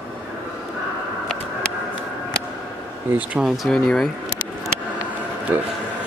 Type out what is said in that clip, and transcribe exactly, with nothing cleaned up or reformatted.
He's trying to anyway. But.